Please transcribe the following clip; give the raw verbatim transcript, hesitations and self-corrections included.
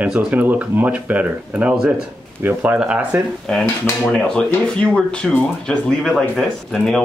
And so it's gonna look much better. And that was it. We apply the acid and no more nail. So if you were to just leave it like this, the nail